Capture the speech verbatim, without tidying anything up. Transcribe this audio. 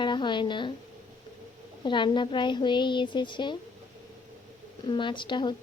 হয় না। রান্না প্রায় হয়েই এসেছে। মাছটা।